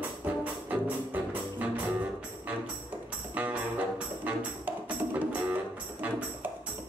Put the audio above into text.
(no speech)